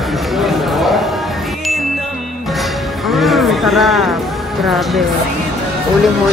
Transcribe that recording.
Sarap. Grabe. Huling-huli.